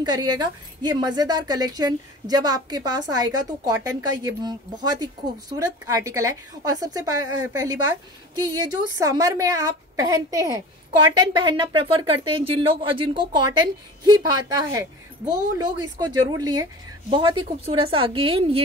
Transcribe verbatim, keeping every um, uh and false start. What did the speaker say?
करिएगा। ये मजेदार कलेक्शन जब आपके पास आएगा तो कॉटन का ये बहुत ही खूबसूरत आर्टिकल है। और सबसे पहली बात कि ये जो समर में आप पहनते हैं, कॉटन पहनना प्रेफर करते हैं जिन लोग और जिनको कॉटन ही भाता है वो लोग इसको जरूर लिए। बहुत ही खूबसूरत सा अगेन ये।